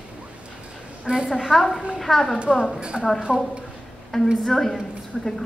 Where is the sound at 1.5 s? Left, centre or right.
Centre.